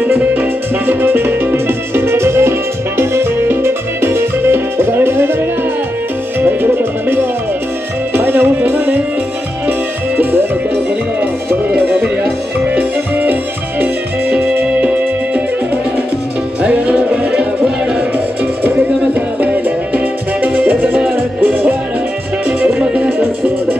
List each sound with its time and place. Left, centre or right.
0.0 s music: right
6.4 s music: right
12.6 s music: right
16.6 s music: right
19.1 s music: right